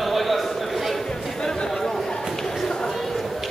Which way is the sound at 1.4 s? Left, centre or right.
Left.